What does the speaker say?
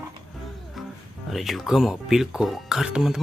Ada juga mobil GoCar teman-teman.